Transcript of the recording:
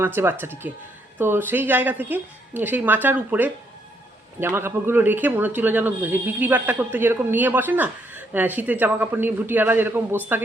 বাচ্চাটিকে। তো সেই জায়গা থেকে সেই মাচার উপরে জামা কাপড়গুলো রেখে মনে হচ্ছিলো যেন বিক্রি বাট্টা করতে যেরকম নিয়ে বসে না, শীতের জামা কাপড় নিয়ে ভুটিয়ারা যেরকম বসে থাকে।